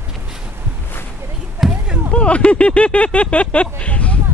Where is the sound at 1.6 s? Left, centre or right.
Centre.